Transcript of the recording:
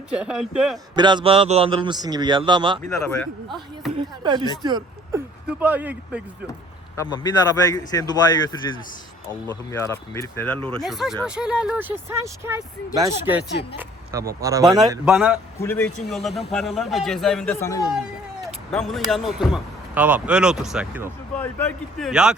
Cehelde. Biraz bana dolandırılmışsın gibi geldi ama bin arabaya. Ah yazık kardeşim. Ben istiyorum. Dubai'ye gitmek istiyorum. Tamam, bin arabaya, seni Dubai'ye götüreceğiz biz. Allah'ım ya Rabbim, Elif nelerle uğraşıyoruz Ne saçma ya. şeylerle uğraşıyorsun. Sen şikayetçisin. Geç Ben şikayetçiyim. arabaya sen de. Tamam, arabaya binelim. Bana kulübe için yolladığın paraları da cezaevinde sana yollayacağım. Ben bunun yanına oturmam. Tamam, öne otur, sakin ol. Dubai ben gitmeyeceğim. Ya.